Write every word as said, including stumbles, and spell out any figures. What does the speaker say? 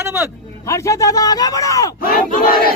मग. हर्षद दादा, आगे बढ़ो.